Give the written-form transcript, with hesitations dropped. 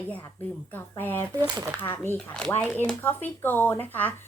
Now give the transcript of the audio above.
อยากดื่มกาแฟเพื่อสุขภาพนี่ค่ะ YN Coffee Go นะคะ